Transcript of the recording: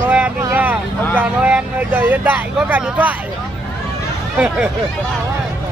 Noel đi nha, ông già Noel bây giờ hiện đại có cả điện thoại.